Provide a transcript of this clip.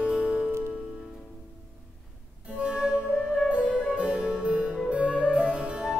(no speech)